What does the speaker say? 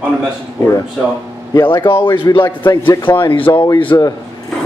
On the message board. Yeah. So yeah, like always, we'd like to thank Dick Klein. He's always